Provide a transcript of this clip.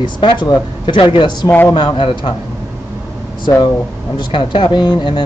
spatula to try to get a small amount at a time. So I'm just kind of tapping and then